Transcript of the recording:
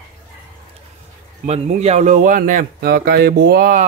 Mình muốn giao lưu á anh em, cây búa.